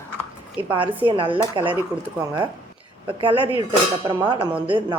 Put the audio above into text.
இப்போ அரிசியை நல்லா கிளறி கொடுத்துக்கோங்க. இப்போ கிளறி விட்டதுக்கப்புறமா நம்ம வந்து